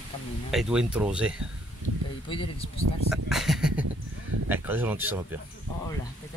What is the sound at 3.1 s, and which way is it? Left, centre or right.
Speech, centre.